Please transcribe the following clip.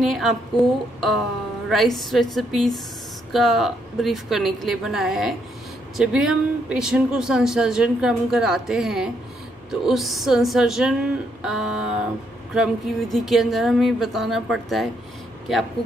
ने आपको rice recipes का ब्रीफ करने के लिए बनाया है। जब भी हम पेशेंट को संसर्जन क्रम कराते हैं तो उस संसर्जन क्रम की विधि के अंदर हमें बताना पड़ता है कि आपको।